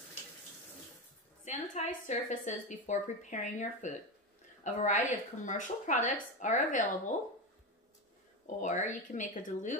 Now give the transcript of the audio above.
Sanitize surfaces before preparing your food. A variety of commercial products are available, or you can make a dilute